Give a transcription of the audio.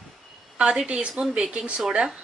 आधी teaspoon baking soda.